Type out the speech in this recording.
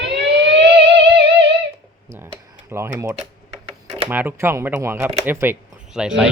นะลองให้หมด มาทุกช่องไม่ต้องห่วงครับ เอฟเฟกต์ใส่